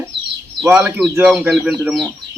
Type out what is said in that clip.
వాళ్ళకి ఉద్యోగం కల్పించడము.